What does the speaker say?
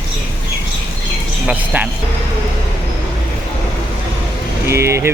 Bus stand. ये।